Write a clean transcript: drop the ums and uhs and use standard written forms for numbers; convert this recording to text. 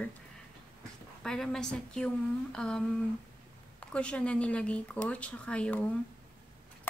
Para maset yung cushion na nilagay ko, tsaka yung